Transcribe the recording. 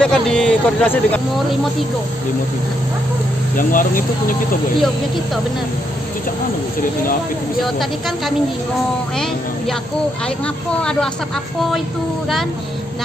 Akan dikoordinasi dengan Umur 53. 53. Yang warung itu punya kita, Bu, ya? Iya, punya kita, benar. Itu cak mano, Bu, ceritanya api itu bisa keluar? Yo, tadi kan kami jingok, ya aku, air ngapo, ado asap apo itu kan. Nah,